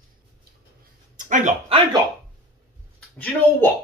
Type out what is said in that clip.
Hang on, hang on. Do you know what?